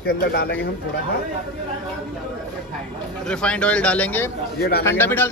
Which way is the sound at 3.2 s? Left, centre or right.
Centre.